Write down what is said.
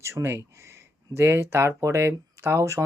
কিচ্ছু নেই। দিয়ে তারপরে তাও।